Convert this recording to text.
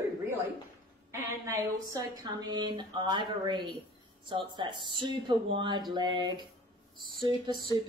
Really. And they also come in ivory. So it's that super wide leg, super, super